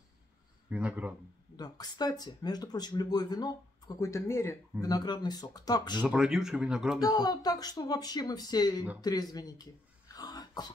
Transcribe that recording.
Виноградный. Да. Кстати, между прочим, любое вино в какой-то мере виноградный сок. Так что... Забродивший виноградный сок. Да, так что вообще мы все трезвенники.